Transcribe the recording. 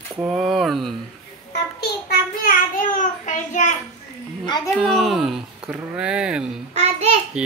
Corn. Tapi ada mau kerja. Ada mau. Keren. Ade.